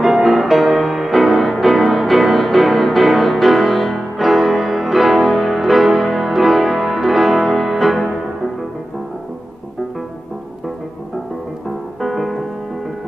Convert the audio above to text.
(no speech)